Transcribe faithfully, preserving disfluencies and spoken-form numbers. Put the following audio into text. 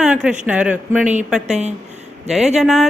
कृष्ण रुक्मिणीपते, जय. जना.